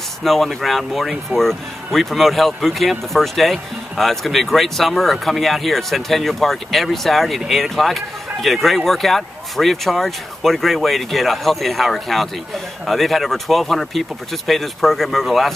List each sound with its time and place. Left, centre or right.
0.2 s speech: centre